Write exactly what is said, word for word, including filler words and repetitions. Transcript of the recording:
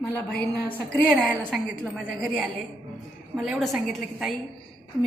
मला भाईंना सक्रिय राहायला सांगितलं. माझ्या घरी आले, मला एवढं सांगितलं की ताई, तुम्ही.